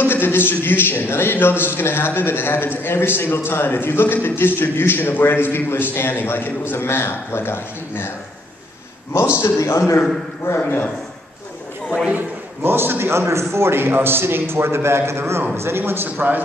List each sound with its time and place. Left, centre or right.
0.0 s a man's voice: left
9.1 s a man's voice: left
10.5 s a man's voice: left
12.1 s a man's voice: right